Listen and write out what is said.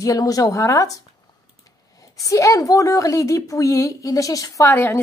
ديال المجوهرات. Si un voleur les dépouillait، الا شي شفار يعني.